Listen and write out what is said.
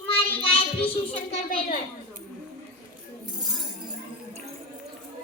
Kumari Gayatri Shivshankar Belwal.